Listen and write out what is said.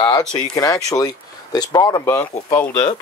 So you can actually, this bottom bunk will fold up.